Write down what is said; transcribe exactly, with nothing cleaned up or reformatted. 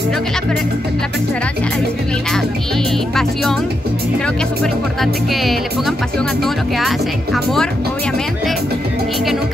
Creo que la, la perseverancia, la disciplina y pasión. Creo que es súper importante que le pongan pasión a todo lo que hacen, amor, obviamente, y que nunca